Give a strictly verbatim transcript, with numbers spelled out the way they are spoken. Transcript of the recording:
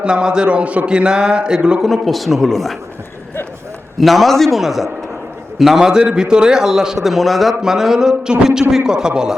নামাজের অংশ কিনা এগুলো কোনো প্রশ্ন হলো না। নামাজই মোনাজাত। নামাজের ভিতরে আল্লাহর সাথে মোনাজাত মানে হলো চুপি চুপি কথা বলা।